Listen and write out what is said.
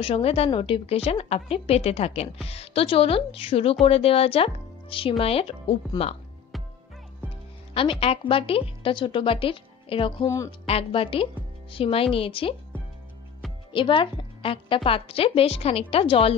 সঙ্গে তার নোটিফিকেশন আপনি পেতে থাকেন। তো চলুন শুরু করে দেওয়া যাক সিমাইয়ের উপমা। আমি এক বাটি, একটা ছোট বাটির এরকম এক বাটি সিমাই নিয়েছি। এবার একটা পাত্রে বেশ খানিকটা জল